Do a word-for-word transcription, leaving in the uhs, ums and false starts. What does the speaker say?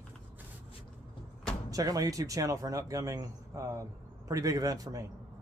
Check out my YouTube channel for an upcoming uh, pretty big event for me.